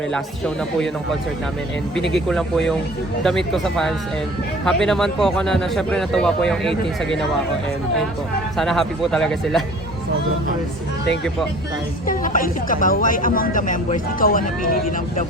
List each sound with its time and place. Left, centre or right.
0.1 s a man's voice: centre
2.0 s a man's voice: centre
8.5 s a man's voice: centre
12.0 s speech: left